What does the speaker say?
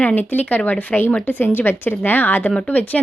நான் நெத்திலி கருவாடு ஃப்ரை மட்டும் செஞ்சு வச்சுருந்தேன். அதை மட்டும் வச்சு.